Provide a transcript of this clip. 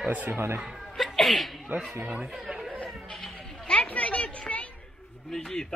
Bless you, honey. Bless you, honey. That's where they train.